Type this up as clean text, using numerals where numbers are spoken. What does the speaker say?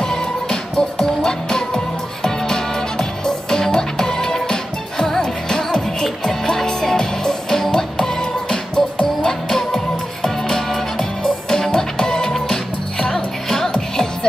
Ooh, ooh, ooh, ooh. Honk, honk, hit the klaxon. Ooh, ooh, ooh, ooh, ooh, ooh. Honk, honk, hit the